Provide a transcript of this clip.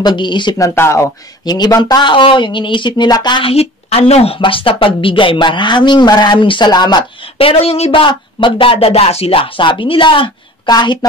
Pag-iisip ng tao. Yung ibang tao, yung iniisip nila kahit ano, basta pagbigay, maraming maraming salamat. Pero yung iba, magdadada sila. Sabi nila, kahit na